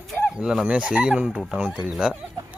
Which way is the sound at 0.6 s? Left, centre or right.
Right.